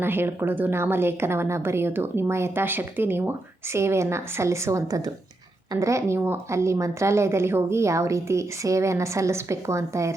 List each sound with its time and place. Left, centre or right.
0.0 s a woman's voice: right
4.9 s speech: right
5.7 s speech: right